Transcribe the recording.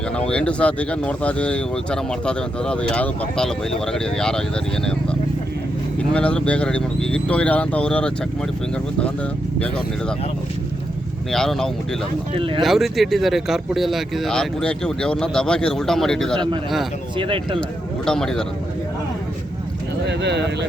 ಈಗ ನಾವು 8 ಸಾತ್ ಈಗ ನೋಡ್ತಾ ಇದೀವಿ, ವಿಚಾರ ಮಾಡ್ತಾ ಇದೀವಿ ಅಂತಂದ್ರೆ ಅದು ಯಾವುದು ಬರ್ತಾ ಇಲ್ಲ ಬೈಲಿ ಹೊರಗಡೆ, ಅದು ಯಾರಾಗಿದ್ದಾರೆ ಏನೇ ಅಂತ. ಇನ್ಮೇಲಾದ್ರೂ ಬೇಗ ರೆಡಿ ಮಾಡ್ಬೇಕು. ಈಗ ಇಟ್ಟು ಹೋಗಿ ಯಾರಂತ ಅವ್ರವ್ರ ಚೆಕ್ ಮಾಡಿ ಫಿಂಗರ್ ಪ್ರಿಂಟ್ ತಗೊಂಡು ಬೇಗ ಅವ್ರು ಹಿಡಿದಾಕ್ಬೇಕು. ಇನ್ನು ಯಾರು ನಾವು ಮುಟ್ಟಿಲ್ಲ ಅದನ್ನು. ಯಾವ ರೀತಿ ಇಟ್ಟಿದ್ದಾರೆ? ಖಾರ ಪುಡಿ ಎಲ್ಲ ಹಾಕಿದ್ದಾರೆ. ಯಾರು ಪುಡಿ ಹಾಕಿ ದೇವ್ರನ್ನ ದಬಾಕಿ ಉಲ್ಟಾ ಮಾಡಿ ಇಟ್ಟಿದ್ದಾರೆ. ಸೀದಾ ಇಟ್ಟಲ್ಲ. ಉಲ್ಟಾ ಮಾಡಿದ್ದಾರೆ.